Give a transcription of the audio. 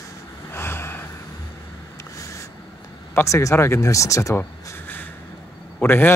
빡세게 살아야겠네요, 진짜. 더 오래 해야.